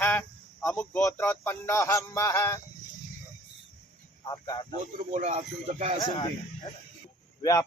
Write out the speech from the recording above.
अमुक गोत्रोत्पन्नोऽहं. आपका गोत्र बोला, तुमचं काय असेल ते. व्याप.